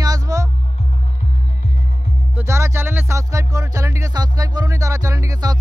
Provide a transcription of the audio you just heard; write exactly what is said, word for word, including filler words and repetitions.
আসবো। তো যারা চ্যানেলে সাবস্ক্রাইব করো, চ্যানেলটিকে সাবস্ক্রাইব করোনি, তারা চ্যানেলটিকে।